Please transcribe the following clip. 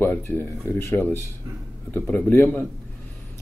Партии решалась эта проблема.